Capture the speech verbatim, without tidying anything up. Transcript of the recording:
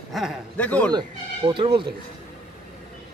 দেখুন, ও তৃণমূল থেকে।